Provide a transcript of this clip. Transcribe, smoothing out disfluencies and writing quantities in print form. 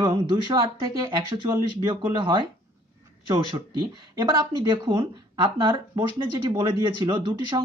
এবং 208 থেকে 144 বিয়োগ করলে হয় 64। এবার আপনি দেখুন আপনার প্রশ্নে যেটি বলে দিয়েছিল দুটি।